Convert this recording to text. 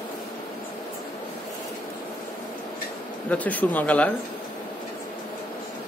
এটা হচ্ছে সুরমা কালার।